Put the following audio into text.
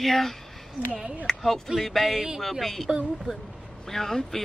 Yeah. Yeah. Hopefully, babe will be. Boo boo. Yeah, I'm